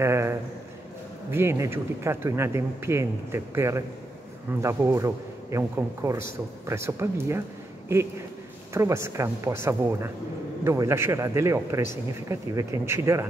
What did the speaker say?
Viene giudicato inadempiente per un lavoro e un concorso presso Pavia e trova scampo a Savona, dove lascerà delle opere significative che incideranno.